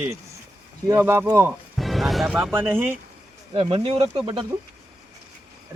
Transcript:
શિયો બાપો? તારા બાપા નહીં. એ મને નહીં ઓળખતો બટર તું?